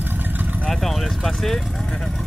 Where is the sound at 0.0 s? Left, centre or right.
Right.